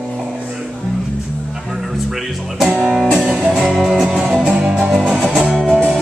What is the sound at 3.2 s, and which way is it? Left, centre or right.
Music, right.